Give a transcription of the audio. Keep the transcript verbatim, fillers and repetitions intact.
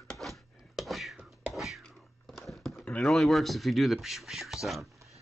And it only works if you do the sound.